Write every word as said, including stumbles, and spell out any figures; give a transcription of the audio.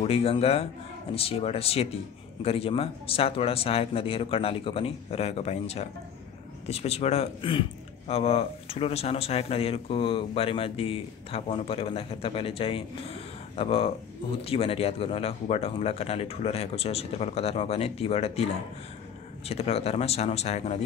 बुढीगङ्गा अनि सेबाट सेती गरी जम्मा सातवटा सहायक नदीहरू कर्णालीको पनि रहेको पाइन्छ। त्यसपछिबाट अब ठुलो र सानो सहायक नदीहरूको बारेमा यदि थाहा पाउनु पर्यो भन्दाखेरि तपाईँले चाहिँ अब हुत्ती भनेर याद गर्नु होला। हुबाट हुम्ला कर्णाली ठुलो रहेको छ क्षेत्रफलको आधारमा भने तीबाट तिला क्षेत्रफलको आधारमा सानो सहायक नदी।